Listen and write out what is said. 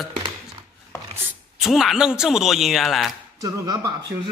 从哪弄这么多银元来？这都俺爸平时。